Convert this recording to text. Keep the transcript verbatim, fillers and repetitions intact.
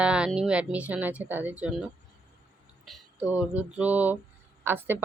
New admission আছে তাদের জন্য। তো রুদ্র আসতে।